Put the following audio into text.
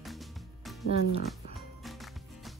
7。